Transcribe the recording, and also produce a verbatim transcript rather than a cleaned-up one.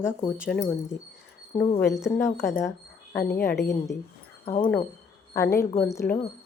కూర్చుని ఉంది. నువ్వు వెళ్తున్నావు కదా? అని అడిగింది. అవును. అనిల్ గొంతులో.